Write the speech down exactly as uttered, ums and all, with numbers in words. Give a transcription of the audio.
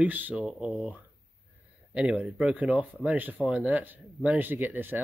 Loose or, or anyway, it had broken off. I managed to find that, managed to get this out.